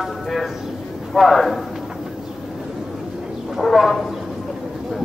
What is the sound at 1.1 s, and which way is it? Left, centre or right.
Speech, centre.